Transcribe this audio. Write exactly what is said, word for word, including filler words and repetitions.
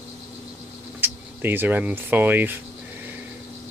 These are M five.